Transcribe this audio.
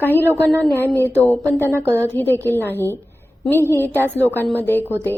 काही लोकांना न्याय मिळतो, पण त्यांना कळतही देखील नाही. मीही त्याच लोकांमध्ये एक होते.